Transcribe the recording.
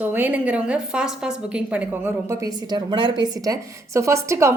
So வேணுங்கிறவங்க fast fast booking பண்ணிக்கோங்க. ரொம்ப பேசிட்டேன், ரொம்ப நேரம் பேசிட்டேன். So first come.